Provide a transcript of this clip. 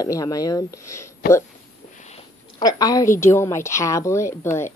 Let me have my own. But I already do on my tablet, but.